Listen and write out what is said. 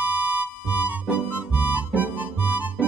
(no speech)